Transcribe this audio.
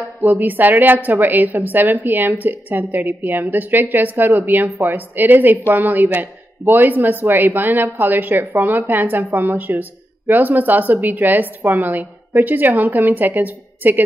Will be Saturday, October 8th from 7 p.m. to 10:30 p.m. The strict dress code will be enforced. It is a formal event. Boys must wear a button-up collar shirt, formal pants, and formal shoes. Girls must also be dressed formally. Purchase your homecoming tickets.